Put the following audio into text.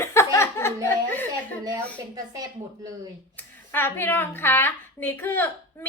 แซ่บอยู่แล้วแซ่บอยู่แล้วเป็นตะแซ่บหมดเลย ค่ะพี่น้องคะนี่คือ